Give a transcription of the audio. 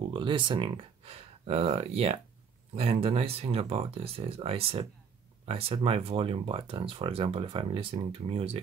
Google listening. Yeah, and the nice thing about this is I set my volume buttons. For example, if I'm listening to music,